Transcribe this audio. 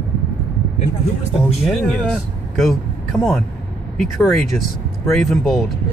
And who was the genius? Yeah. Go, come on. Be courageous, brave and bold.